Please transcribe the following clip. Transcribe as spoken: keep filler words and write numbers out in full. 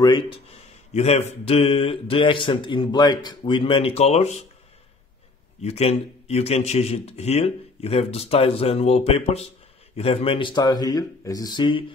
Great. You have the, the accent in black with many colors. You can, you can change it here. You have the styles and wallpapers. You have many styles here, as you see.